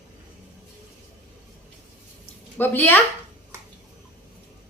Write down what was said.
बबलिया.